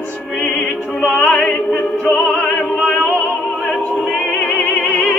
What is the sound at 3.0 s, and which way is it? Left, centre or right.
Opera, centre.